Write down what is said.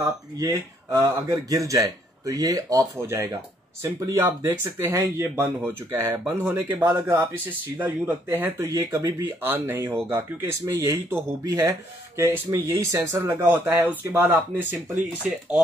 आप ये अगर गिर जाए तो ये ऑफ हो जाएगा। सिंपली आप देख सकते हैं ये बंद हो चुका है। बंद होने के बाद अगर आप इसे सीधा यूं रखते हैं तो ये कभी भी ऑन नहीं होगा, क्योंकि इसमें यही तो खूबी है कि इसमें यही सेंसर लगा होता है। उसके बाद आपने सिंपली इसे ऑफ।